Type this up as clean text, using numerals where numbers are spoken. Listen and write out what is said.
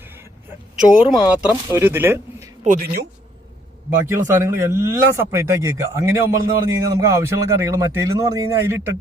ചോറ് മാത്രം ഒരു ഇതിൽ പൊതിഞ്ഞു, ബാക്കിയുള്ള സാധനങ്ങൾ എല്ലാം സെപ്പറേറ്റ് ആക്കി വെക്കുക. അങ്ങനെ ആകുമ്പോൾ എന്ന് പറഞ്ഞു കഴിഞ്ഞാൽ നമുക്ക് ആവശ്യമുള്ള കറികൾ മറ്റേലെന്ന് പറഞ്ഞു കഴിഞ്ഞാൽ അതിലിട്ടിട്ട്.